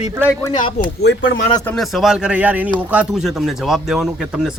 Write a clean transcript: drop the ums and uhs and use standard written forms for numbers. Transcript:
Reply કોઈને આપો, કોઈ પણ માણસ તમને સવાલ કરે યાર, એની ઓકાત શું છે તમને જવાબ દેવાનો કે તમને?